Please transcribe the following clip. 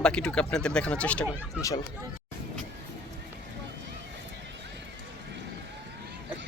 বাকিটুকু আপনাদের দেখানোর চেষ্টা করি ইনশাল্লাহ।